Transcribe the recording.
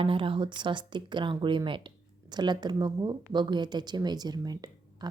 आहोत स्वास्तिक रांगोळी मॅट. चला तर मग बघूया त्याचे मेजरमेंट.